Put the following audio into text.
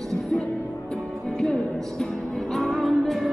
To fit, 'cause I